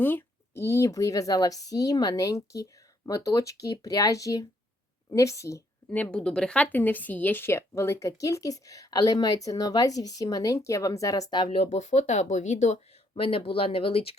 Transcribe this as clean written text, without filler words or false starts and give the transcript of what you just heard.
І вив'язала всі маленькі моточки пряжі. Не всі, не буду брехати, не всі, є ще велика кількість, але мається на увазі всі маленькі. Я вам зараз ставлю або фото, або відео. У мене була невеличка.